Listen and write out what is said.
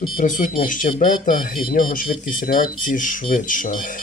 Тут присутня ще бета, і в нього швидкість реакції швидша.